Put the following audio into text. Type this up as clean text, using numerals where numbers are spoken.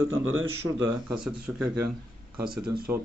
Dolayı şurada kaseti sökerken kasetin sol